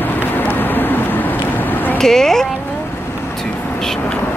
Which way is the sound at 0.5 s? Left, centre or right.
Left.